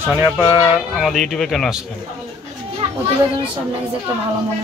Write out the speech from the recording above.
সানি আপা, আমাদের ইউটিউবে কেন আসলেন? প্রতিবেদনের সামনে যে একটা ভালো মনে।